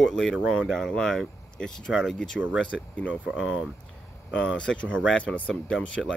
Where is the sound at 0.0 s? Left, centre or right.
Centre.